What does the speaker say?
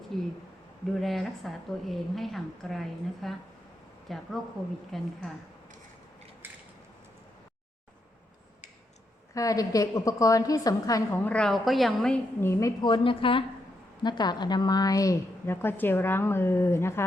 ธีดูแลรักษาตัวเองให้ห่างไกลนะคะ จากโรคโควิดกันค่ะ ค่ะเด็กๆ อุปกรณ์ที่สำคัญของเราก็ยังไม่หนีไม่พ้นนะคะ หน้ากากอนามัยแล้วก็เจลล้างมือนะคะ